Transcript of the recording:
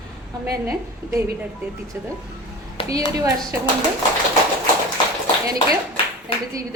അമ്മ എന്നെ ദേവിയുടെ അടുത്ത് എത്തിച്ചത്. ഈ ഒരു വർഷം കൊണ്ട് എനിക്ക് എന്റെ ജീവിതം.